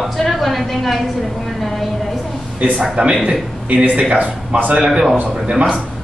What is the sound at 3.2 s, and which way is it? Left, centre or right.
A man's voice, right.